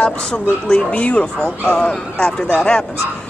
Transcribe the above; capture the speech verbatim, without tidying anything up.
Absolutely beautiful uh, after that happens.